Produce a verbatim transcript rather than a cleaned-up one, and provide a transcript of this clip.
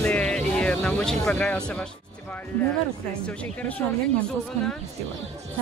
И нам очень понравился ваш фестиваль. მე ვარ უკრაინიდან. მე ძალიან მომწონს თქვენი ფესტივალი.